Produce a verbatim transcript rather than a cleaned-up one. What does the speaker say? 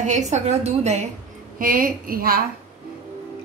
हे सगळं दूध आहे, हे ह्या.